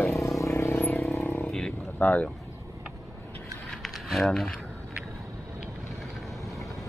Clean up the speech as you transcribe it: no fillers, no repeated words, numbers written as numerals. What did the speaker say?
Pili muna tayo. Ayan o.